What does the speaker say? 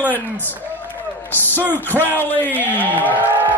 Sue Crowley.